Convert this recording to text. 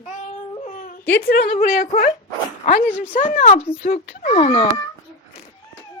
Getir onu buraya koy. Anneciğim sen ne yaptın? Söktün mü onu?